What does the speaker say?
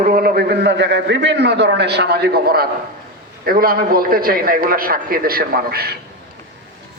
শুরু হলো বিভিন্ন জায়গায় বিভিন্ন ধরনের সামাজিক অপরাধ। এগুলো আমি বলতে চাই না, এগুলো সাক্ষী দেশের মানুষ।